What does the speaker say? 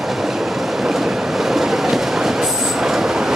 (no speech)